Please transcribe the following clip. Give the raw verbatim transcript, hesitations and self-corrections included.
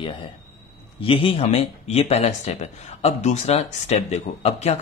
है। यही हमें, ये पहला स्टेप है। अब दूसरा स्टेप देखो, अब क्या।